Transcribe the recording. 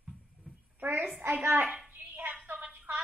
First, I got